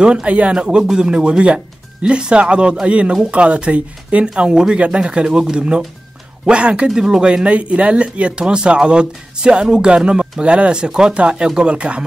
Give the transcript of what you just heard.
Doon ayaana uga gudubnay webiga. 6 saacadood ayay nagu qaadatay in aan webiga dhanka kale uga gudubno. Waxaan kadib lugaynay ilaa 16 saacadood si aan u gaarno magaalada Sekota ee gobolka.